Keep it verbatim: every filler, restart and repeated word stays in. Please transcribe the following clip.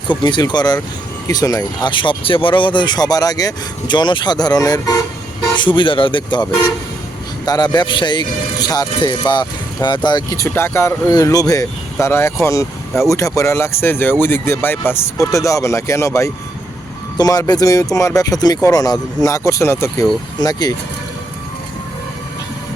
বিক্ষোভ মিছিল করার কিছু নাই। আর সবচেয়ে বড় কথা, সবার আগে জনসাধারণের সুবিধাটা দেখতে হবে। তারা ব্যবসায়িক স্বার্থে বা তার কিছু টাকার লোভে তারা এখন উঠা পড়া লাগছে যে ওই দিক দিয়ে বাইপাস করতে দেওয়া হবে না। কেন ভাই? তোমার তুমি তোমার ব্যবসা তুমি করো না, না করছে না তো কেউ নাকি?